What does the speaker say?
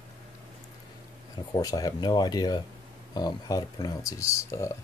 And of course, I have no idea how to pronounce these.